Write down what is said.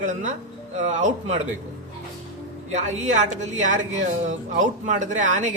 ಗಳನ್ನ ಔಟ್ ಮಾಡಬೇಕು. ಈ ಆಟದಲ್ಲಿ ಯಾರಿಗೆ ಔಟ್ ಮಾಡಿದ್ರೆ ಆನೆ.